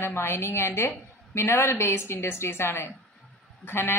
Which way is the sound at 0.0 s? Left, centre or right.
Left.